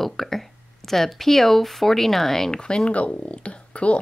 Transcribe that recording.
Ochre. It's a PO49 Quin Gold. Cool.